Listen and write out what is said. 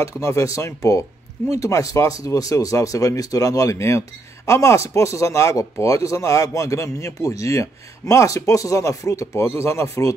Na versão em pó. Muito mais fácil de você usar, você vai misturar no alimento. Ah, Márcio, posso usar na água? Pode usar na água, uma graminha por dia. Márcio, posso usar na fruta? Pode usar na fruta.